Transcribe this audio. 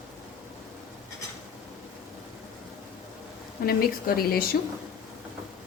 અને મિક્સ કરી લઈશું.